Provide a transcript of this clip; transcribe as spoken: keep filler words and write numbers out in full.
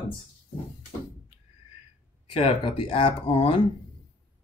Okay, I've got the app on.